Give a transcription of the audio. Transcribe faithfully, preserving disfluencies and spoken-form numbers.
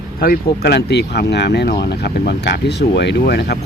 พระพิภพการันตีความงามแน่นอนนะครับ เป็นบอลกราบที่สวยด้วยนะครับ